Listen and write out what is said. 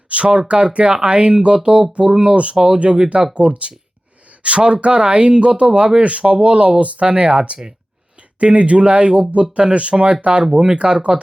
সরকারকে আইনগত পূর্ণ সহযোগিতা করছি। সরকার আইনগতভাবে সবল অবস্থানে আছে। তিনি জুলাই অভ্যুত্থানের সময় তার ভূমিকার কথা।